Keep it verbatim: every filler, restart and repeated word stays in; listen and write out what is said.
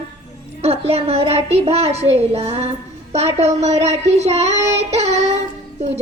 आपल्या मराठी भाषेला पाठव मराठी शाळेत. तुझ्या.